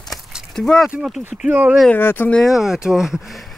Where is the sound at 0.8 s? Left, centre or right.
Right.